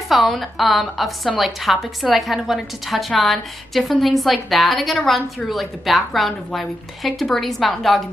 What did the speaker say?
Phone of some like topics that I kind of wanted to touch on, different things like that. And I'm gonna run through like the background of why we picked a Bernese Mountain Dog in